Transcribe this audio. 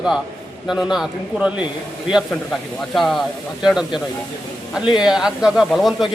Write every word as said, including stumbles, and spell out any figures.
ನನ್ನನ್ನು ತುಮಕೂರಲ್ಲಿ ರಿಯಾಬ್ ಸೆಂಟರ್ಗೆ ಹಾಕಿದ್ರು. ಅಚಾ ಅಚರ್ಡ್ ಅಂತ ಏನೋ ಇದೆ. ಅಲ್ಲಿ ಹಾಕಿದಾಗ ಬಲವಂತವಾಗಿ.